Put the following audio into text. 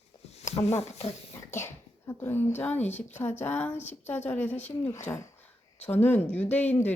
엄마부터 시작해. 사도행전 24장 14절에서 16절. 저는 유대인들.